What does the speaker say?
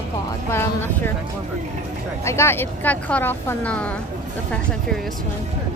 Pod, but I'm not sure. It got cut off on the Fast and Furious one.